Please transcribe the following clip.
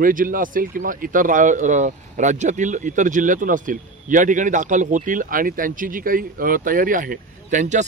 धुळे जिल्हा असेल किंवा इतर राज्यातील इतर जिल्ह्यातून असतील, या ठिकाणी दाखल होतील आणि त्यांची जी काही तयारी आहे त्यांच्या.